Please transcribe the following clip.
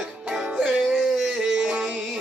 Hey.